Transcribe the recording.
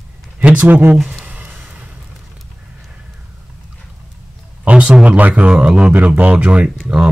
Head swivel. Also with like a little bit of ball joint.